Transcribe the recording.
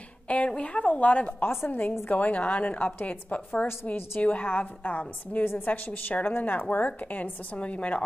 And we have a lot of awesome things going on and updates, but first we do have some news, and it's actually shared on the network, and so some of you might have